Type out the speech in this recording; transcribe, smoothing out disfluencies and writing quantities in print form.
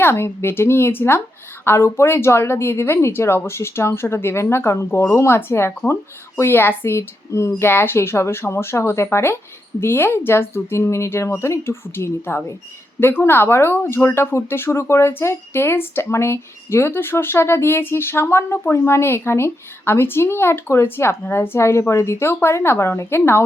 আমি বেটে নিয়েছিলাম। আর উপরে জলটা দিয়ে দেবেন, নিচের অবশিষ্ট অংশটা দেবেন না, কারণ গরম আছে এখন, ওই অ্যাসিড গ্যাস এইসবের সমস্যা হতে পারে। দিয়ে জাস্ট 2-3 মিনিটের মতন একটু ফুটিয়ে নিতে হবে। দেখুন আবারও ঝোলটা ফুটতে শুরু করেছে। টেস্ট মানে যেহেতু সর্ষাটা দিয়েছি, সামান্য পরিমাণে এখানে আমি চিনি অ্যাড করেছি, আপনারা চাইলে পরে দিতেও পারেন, আবার অনেকে নাও।